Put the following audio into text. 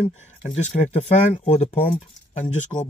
and disconnect the fan or the pump and just go.